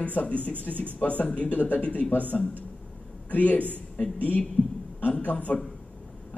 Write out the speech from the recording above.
Of the 66% into the 33% creates a deep uncomfort.